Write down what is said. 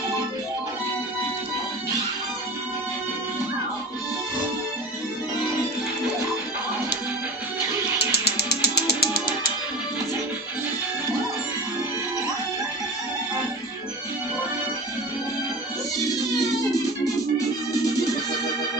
(no speech)